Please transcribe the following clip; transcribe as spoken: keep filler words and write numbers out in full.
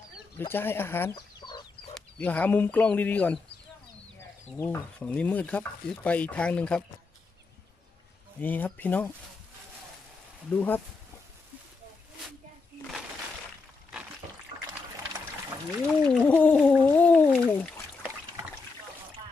เดี๋ยวจะให้อาหาร เดี๋ยวหามุมกล้องดีๆก่อน โอ้ฝั่งนี้มืดครับเดี๋ยวไปอีกทางหนึ่งครับ นี่ครับพี่น้อง ดูครับ โอ้โห